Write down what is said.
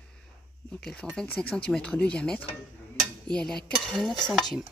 Donc elles font 25 cm de diamètre et elle est à 89 centimes.